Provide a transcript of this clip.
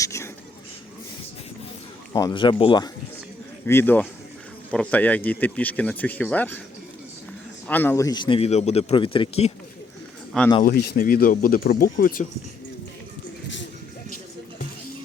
От, вже було відео про те, як дійти пішки на Цюхів верх. Аналогічне відео буде про вітряки. Аналогічне відео буде про Буковицю.